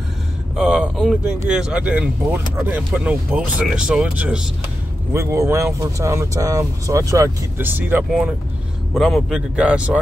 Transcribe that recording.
Only thing is I didn't put no bolts in it, so it just wiggle around from time to time. So I try to keep the seat up on it, but I'm a bigger guy, so I